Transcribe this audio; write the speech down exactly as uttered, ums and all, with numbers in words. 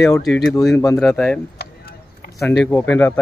और ट्यूसडे दो दिन बंद रहता है, संडे को ओपन रहता है।